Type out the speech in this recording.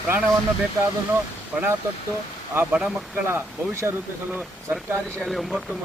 ಪ್ರಾಣವನ್ನು ಬೇಕಾದರೂ ಪಣ ತೊಟ್ಟು ಆ ಬಡ ಮಕ್ಕಳ ಭವಿಷ್ಯ ರೂಪಿಸಲು ಸರ್ಕಾರಿ ಶಾಲೆ 9.